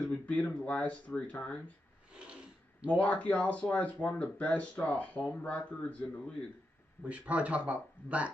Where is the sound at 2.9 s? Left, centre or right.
Left.